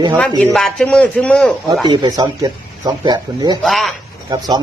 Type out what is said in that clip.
มาบิณฑบาตซุมื้อซุมื้อ เขาตีไป 27 28 พุ้นนี้ ว่า กับ